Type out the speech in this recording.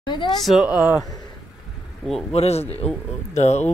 So, what is the?